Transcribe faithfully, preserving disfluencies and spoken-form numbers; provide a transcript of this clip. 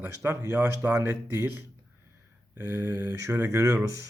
Arkadaşlar. Yağış daha net değil. Ee, şöyle görüyoruz.